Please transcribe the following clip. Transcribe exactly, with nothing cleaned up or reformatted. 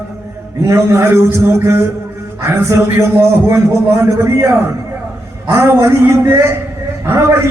നിങ്ങളൊന്ന് ആലോചിച്ച് നോക്ക്. അനസ് റളിയല്ലാഹു അൻഹു അള്ളാന്റെ വലിയാണ്. ആ വലിയിന്റെ ആ വലി.